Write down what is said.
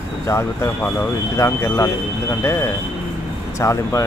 జాగ్రత్తగా ఫాలో అవ్వు, ఇంటి దాకా వెళ్ళాలి, ఎందుకంటే చాలా ఇంపార్టెంట్.